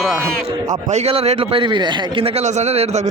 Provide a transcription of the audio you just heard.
ఆ పైకల్లా రేట్లు పైన మీరే, కిందకల్లా వస్తుంటే రేటు తగ్గుతుంది.